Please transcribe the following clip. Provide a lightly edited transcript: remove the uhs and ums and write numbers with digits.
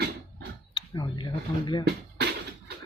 เอาอีกแล้วครับเอาอีกแล้ว